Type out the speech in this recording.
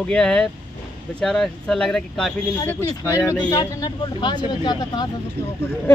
हो गया है बेचारा, ऐसा लग रहा है कि काफी दिन से कुछ खाया नहीं है।